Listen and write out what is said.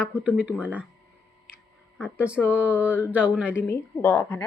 दाखवतो मी तुम्हाला. आत्ताच जाऊन आली मी दवाखान्यात.